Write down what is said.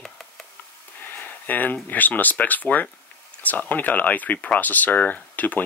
And here's some of the specs for it. So I only got an i3 processor, 2.